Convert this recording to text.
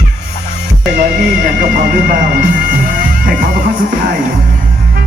ไปลอยมีอย่างกับเขาหรือเปล่า ให้เขาเป็นคนสุดท้าย